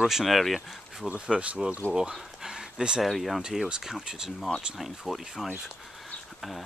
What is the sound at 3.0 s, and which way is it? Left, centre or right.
Speech, centre.